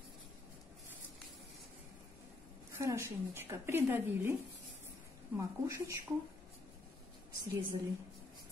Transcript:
Хорошенечко придавили, макушечку срезали.